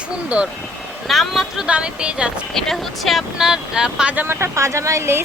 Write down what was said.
সুন্দর, নামমাত্র দামে পেয়ে যাচ্ছে। এটা হচ্ছে আপনার পাজামাটা, পাজামায় লেস।